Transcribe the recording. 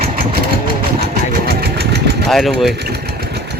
โอ้ ไปแล้วเว้ย